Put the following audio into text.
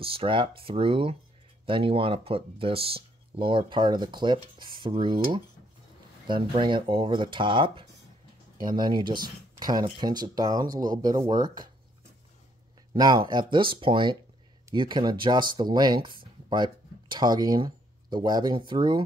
The strap through. Then you want to put this lower part of the clip through, then bring it over the top, and then you just kind of pinch it down. It's a little bit of work. Now, at this point, you can adjust the length by tugging the webbing through.